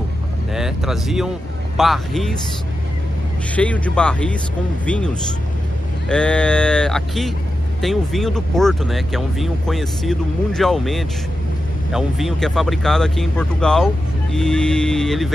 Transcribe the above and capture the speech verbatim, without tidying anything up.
Né? Traziam barris, cheio de barris com vinhos. É, aqui tem o vinho do Porto, né? Que é um vinho conhecido mundialmente. É um vinho que é fabricado aqui em Portugal e ele vem